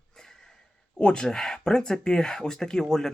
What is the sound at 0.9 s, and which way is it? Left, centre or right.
Speech, centre.